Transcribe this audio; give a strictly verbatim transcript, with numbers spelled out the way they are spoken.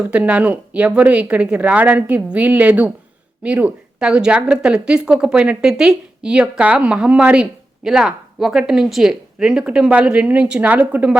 చెబుతున్నాను, ఎవ్వరూ ఇక్కడికి రావడానికి వీల్లేదు. మీరు తగు జాగ్రత్తలు తీసుకోకపోయినట్టయితే ఈ యొక్క మహమ్మారి ఇలా ఒకటి నుంచి రెండు కుటుంబాలు, రెండు నుంచి నాలుగు కుటుంబాలు.